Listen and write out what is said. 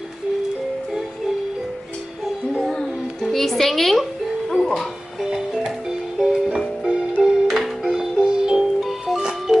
Are you singing?